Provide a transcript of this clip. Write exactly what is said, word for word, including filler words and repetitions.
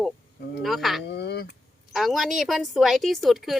เนาะค่ะ อืม เอ่องวดนี้เพิ่นสวยที่สุดคือ